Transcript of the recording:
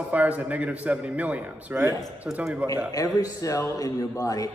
Fires at negative 70 milliamps, right? Yes. So tell me about that. Every cell in your body.